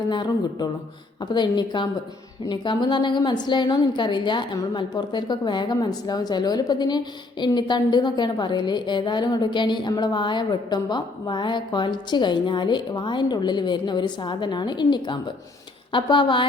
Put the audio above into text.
നിറം കിട്ടുള്ളൂ. അപ്പോൾ ഇത് എണ്ണിക്കാമ്പ് എന്ന് പറഞ്ഞാൽ മനസ്സിലായിണോന്ന് എനിക്കറിയില്ല. നമ്മൾ മലപ്പുറത്തേർക്കൊക്കെ വേഗം മനസ്സിലാവും. ചിലരിപ്പോൾ ഇതിന് എണ്ണിത്തണ്ട് എന്നൊക്കെയാണ് പറയൽ. ഏതായാലും കൊണ്ടൊക്കെയാണ് നമ്മൾ വായ വെട്ടുമ്പോൾ വായ കുലച്ച് കഴിഞ്ഞാൽ വായന്റെ ഉള്ളിൽ വരുന്ന ഒരു സാധനമാണ് എണ്ണിക്കാമ്പ്. അപ്പോൾ ആ വായ